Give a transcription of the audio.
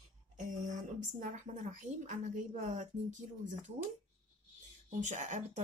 هنقول بسم الله الرحمن الرحيم. أنا جايبه 2 كيلو زيتون ومشققاه بالطريقة.